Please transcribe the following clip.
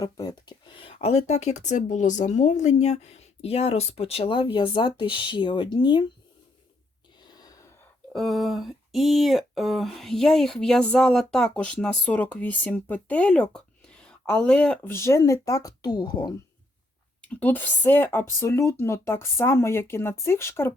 Шкарпетки. Але так як це було замовлення, я розпочала в'язати ще одні. І я їх в'язала також на 48 петельок, але вже не так туго. Тут все абсолютно так само, як і на цих шкарпетках.